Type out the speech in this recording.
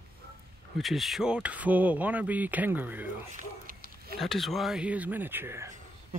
Which is short for wannabe kangaroo. That is why he is miniature.